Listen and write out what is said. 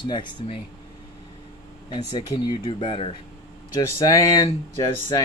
next to me and said, "Can you do better?" Just saying, just saying.